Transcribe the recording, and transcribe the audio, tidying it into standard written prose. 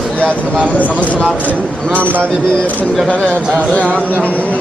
సమస్తవాప్తిం అమలాంబాదేవి జఠరే ధారయామ్యహం.